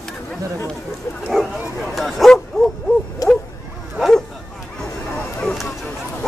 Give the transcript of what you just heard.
Do roboty.